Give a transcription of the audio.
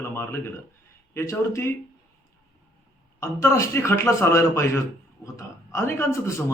मारलं गेलं, याच्यावरती आंतरराष्ट्रीय खटला चालवायला पाहिजे होता. अनेकांचं तसं.